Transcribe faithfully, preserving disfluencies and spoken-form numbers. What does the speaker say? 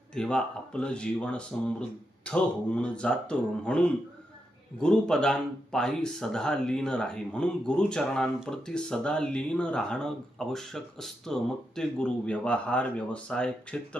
तेव्हा आपलं जीवन समृद्ध होऊन जातं. म्हणून गुरुपदांपायी सदा लीन राही, म्हणून गुरुचरणांप्रती सदा लीन राहणं आवश्यक असतं. मग ते गुरु व्यवहार, व्यवसाय क्षेत्र.